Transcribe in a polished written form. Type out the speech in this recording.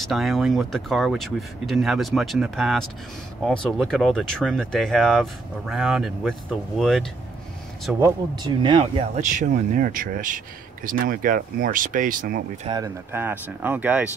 Styling with the car, which we didn't have as much in the past. Also, look at all the trim that they have around and with the wood. So what we'll do now, yeah, let's show in there, Trish, because now we've got more space than what we've had in the past. And oh, guys,